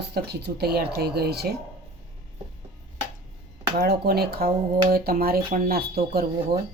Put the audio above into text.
મસ્ત ખીચું તૈયાર થઈ ગઈ છે. બાળકોને ખાવું હોય, તમારે પણ નાસ્તો કરવો હોય.